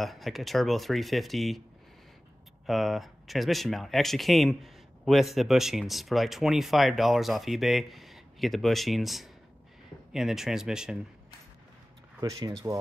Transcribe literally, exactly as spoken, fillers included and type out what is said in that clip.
Like a turbo three fifty uh, transmission mount. It actually came with the bushings for like twenty-five dollars off eBay. You get the bushings and the transmission bushing as well.